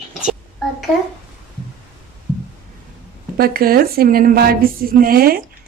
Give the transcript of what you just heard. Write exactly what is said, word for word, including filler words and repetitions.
Bakın. Bakın Semine'nin Barbie'sine.